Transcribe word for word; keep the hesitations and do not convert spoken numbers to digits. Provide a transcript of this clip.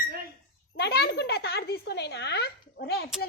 నడే అనుకుంటా తాడు తీసుకునైనా. ఒరే, ఎట్లా?